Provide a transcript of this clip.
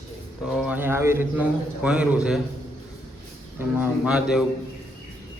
તો અહીંયા આવી રીતનું ભોંયરું છે, એમાં મહાદેવ.